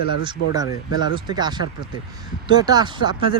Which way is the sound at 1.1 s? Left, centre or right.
Centre.